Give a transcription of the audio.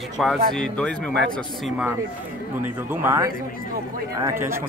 Quase 2.000 metros acima do nível do mar. Aqui a gente